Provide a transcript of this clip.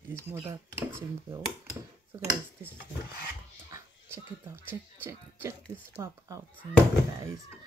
His mother thing well. So guys, this is my pap. Check it out. Check this pap out now, guys.